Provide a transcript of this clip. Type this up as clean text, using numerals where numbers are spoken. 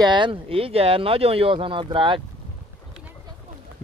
Igen, nagyon jó az a nadrág.